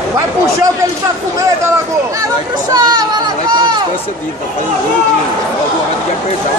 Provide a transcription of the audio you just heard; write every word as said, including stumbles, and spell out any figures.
Vai pro chão que ele tá com medo, Alagoas. Leva pro chão, Alagoas. Moleque tá na distância dele, tá fazendo o jogo dele. O Alagoas vai ter que apertar.